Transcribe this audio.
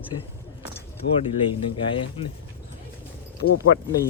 છે તોડી લઈને ગયા ને પોપટ નહીં.